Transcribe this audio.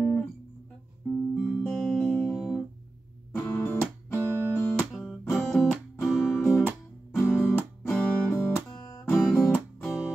(no speech)